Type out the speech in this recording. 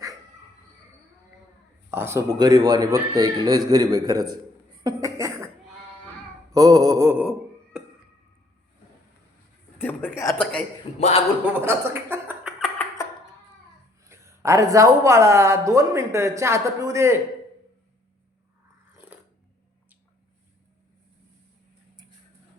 असं गरीबाने बघतंय की लयच गरीब आहे खरंच. हो हो हो हो. ते बघ आता काय मागून उभं राहायचं का? अरे जाऊ बाळा, 2 मिनिटं चहा तर पिऊ दे.